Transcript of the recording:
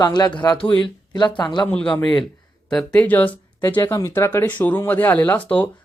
चांगल्या घरात होईल, तिला चांगला मुलगा मिळेल. तर तेजस त्याच्या एका मित्राकडे शोरूममध्ये आलेला असतो.